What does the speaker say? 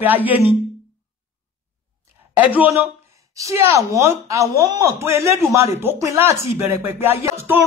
Ayé ni. Ẹ dúró ná, ṣé àwọn mọ̀ tó Elédùmarè tó pín láti ìbẹ̀rẹ̀ pẹ̀pẹ̀ ayé tó?